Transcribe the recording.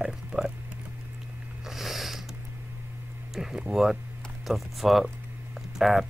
But what the fuck app?